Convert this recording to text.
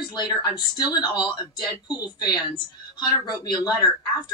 Later, I'm still in awe of Deadpool fans. Hunter wrote me a letter after.